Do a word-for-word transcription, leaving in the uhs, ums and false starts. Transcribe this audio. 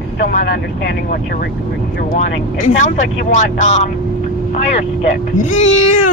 Still not understanding what you're you're wanting. It sounds like you want um, fire sticks. Yeah.